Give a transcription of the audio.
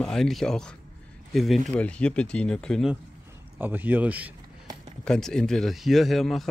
Eigentlich auch eventuell hier bedienen können, aber hier ist, man kann es entweder hierher machen.